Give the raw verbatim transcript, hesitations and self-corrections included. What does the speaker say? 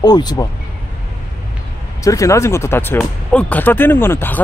어, 이거 봐. 저렇게 낮은 것도 다 쳐요. 어, 갖다 대는 거는 다.